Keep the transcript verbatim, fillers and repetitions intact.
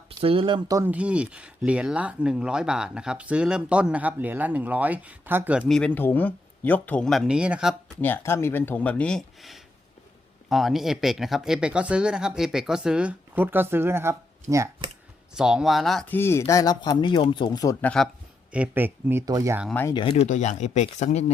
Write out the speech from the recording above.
ซื้อเริ่มต้นที่เหรียญละ หนึ่งร้อย บาทนะครับ ซื้อเริ่มต้นนะครับ เหรียญละ หนึ่งร้อย ถ้าเกิดมีเป็นถุงยกถุงแบบนี้นะครับ เนี่ยถ้ามีเป็นถุงแบบนี้ อ๋ออันนี้เอเปกนะครับเอเปกก็ซื้อนะครับเอเปกก็ซื้อครุฑก็ซื้อนะครับ เนี่ย สองวาระที่ได้รับความนิยมสูงสุดนะครับเอเปกมีตัวอย่างไหมเดี๋ยวให้ดูตัวอย่างเอเปกสักนิดนึง